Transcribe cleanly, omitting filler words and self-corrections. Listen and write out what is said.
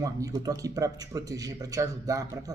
amigo, eu tô aqui para te proteger, para te ajudar, para